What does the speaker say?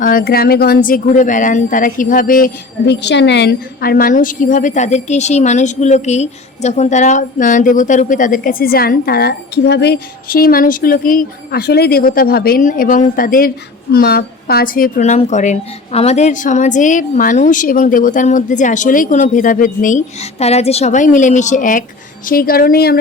গ্রামে গঞ্জে ঘুরে বেড়ান, তারা কীভাবে ভিক্ষা নেন আর মানুষ কীভাবে তাদেরকে, সেই মানুষগুলোকেই যখন তারা দেবতারূপে তাদের কাছে যান, তারা কীভাবে সেই মানুষগুলোকেই আসলেই দেবতা ভাবেন এবং তাদের পা ছুঁয়ে প্রণাম করেন। আমাদের সমাজে মানুষ এবং দেবতার মধ্যে যে আসলেই কোনো ভেদাভেদ নেই, তারা যে সবাই মিলেমিশে এক, সেই কারণেই আমরা।